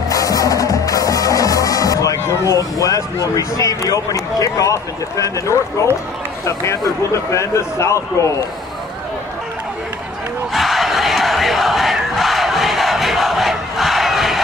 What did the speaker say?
Like Zumwalt West will receive the opening kickoff and defend the north goal. The Panthers will defend the south goal.